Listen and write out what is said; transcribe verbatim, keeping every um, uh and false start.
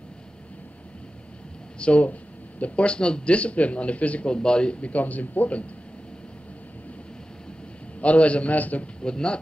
So the personal discipline on the physical body becomes important. Otherwise, a master would not.